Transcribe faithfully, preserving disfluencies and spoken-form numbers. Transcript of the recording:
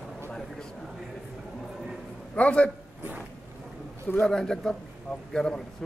राव साहेब, subedar Ryan Jagtap, ग्यारा मराठा.